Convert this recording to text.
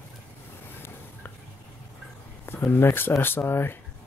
The next SI.